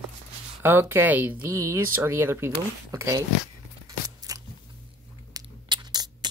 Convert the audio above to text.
Okay, these are the other people. Okay.